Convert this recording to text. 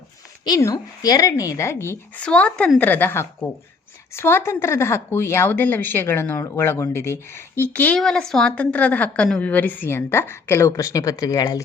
ಇನ್ನು ಎರಡನೆಯದಾಗಿ ಸ್ವಾತಂತ್ರ್ಯದ ಹಕ್ಕು. ಸ್ವಾತಂತ್ರ್ಯದ ಹಕ್ಕು ಯಾವುದೆಲ್ಲ ವಿಷಯಗಳನ್ನು ಒಳಗೊಂಡಿದೆ? ಈ ಕೇವಲ ಸ್ವಾತಂತ್ರ್ಯದ ಹಕ್ಕನ್ನು ವಿವರಿಸಿ ಅಂತ ಕೆಲವು ಪ್ರಶ್ನೆ ಪತ್ರಿಕೆಗಳಲ್ಲಿ.